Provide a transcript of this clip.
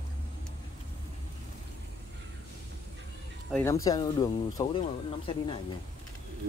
Đây nắm xe đường xấu thế mà vẫn nắm xe đi này nhỉ.